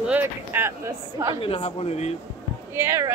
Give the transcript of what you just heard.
Look at the size. I'm going to have one of these. Yeah, right.